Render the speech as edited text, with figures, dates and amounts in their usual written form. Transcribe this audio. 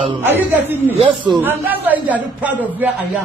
Are you getting me? Yes, sir. And that's why you are proud of where I am.